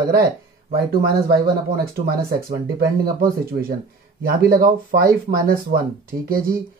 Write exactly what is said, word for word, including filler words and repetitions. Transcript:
लग रहा है, y two minus y one upon x two minus x one, depending upon situation. यहां भी लगाओ five minus one, ठीक है जी।